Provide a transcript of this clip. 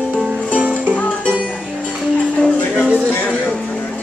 Can I give this to you?